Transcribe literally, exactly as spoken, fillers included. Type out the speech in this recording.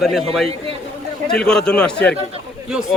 নিয়ে সবাই চিল করার জন্য আসছি আর কি।